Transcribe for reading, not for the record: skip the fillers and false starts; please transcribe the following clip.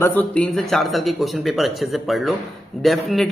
बस वो 3 से 4 साल के क्वेश्चन पेपर अच्छे से पढ़ लो, डेफिनेटली।